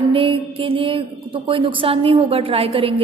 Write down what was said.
करने के लिए तो कोई नुकसान नहीं होगा, ट्राई करेंगे।